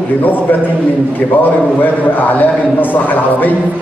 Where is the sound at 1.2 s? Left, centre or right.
Left.